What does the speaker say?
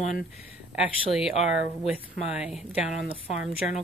One actually are with my Down on the Farm journal.